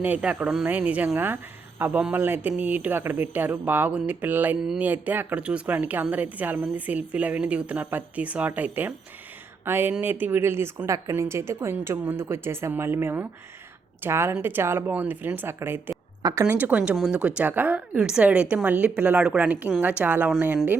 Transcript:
అయితే అక్కడ ఉన్నాయి. నిజంగా ఆ బొమ్మలను అయితే నీట్గా అక్కడ పెట్టారు, బాగుంది. పిల్లలన్నీ అయితే అక్కడ చూసుకోవడానికి అందరూ అయితే చాలామంది సెల్ఫీలు అవన్నీ దిగుతున్నారు ప్రతి చోట అయితే. అవన్నీ అయితే వీడియోలు తీసుకుంటే అక్కడి నుంచి అయితే కొంచెం ముందుకు వచ్చేసాం మళ్ళీ మేము. చాలా అంటే చాలా బాగుంది ఫ్రెండ్స్ అక్కడైతే. అక్కడి నుంచి కొంచెం ముందుకు వచ్చాక ఇటు సైడ్ అయితే మళ్ళీ పిల్లలు ఆడుకోవడానికి ఇంకా చాలా ఉన్నాయండి.